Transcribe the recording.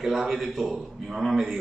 Clave de todo. Mi mamá me dijo,